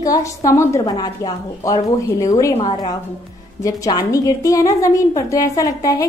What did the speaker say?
का समुद्र बना दिया हो और वो हिलोरे मार रहा हो। जब चांदनी गिरती है ना जमीन पर तो ऐसा लगता है।